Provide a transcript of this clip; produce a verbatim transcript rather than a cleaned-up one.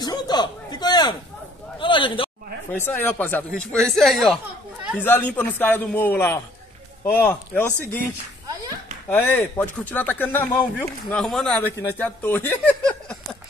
Junto, ó. Fica olhando. Olha lá, gente. Foi isso aí, rapaziada. O vídeo foi esse aí, ó. Fiz a limpa nos caras do morro lá, ó. Ó, é o seguinte. Aí, pode continuar atacando na mão, viu? Não arruma nada aqui, nós tem a torre.